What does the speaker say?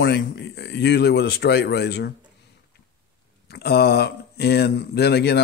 Usually with a straight razor. And then again,